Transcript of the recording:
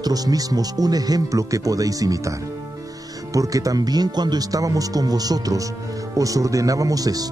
Vosotros mismos un ejemplo que podéis imitar. Porque también cuando estábamos con vosotros, os ordenábamos esto.